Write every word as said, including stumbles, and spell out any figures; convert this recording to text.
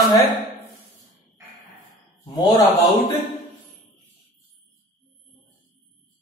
है more about.